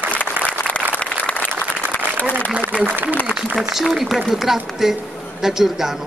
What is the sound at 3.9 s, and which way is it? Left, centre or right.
A man's voice, centre.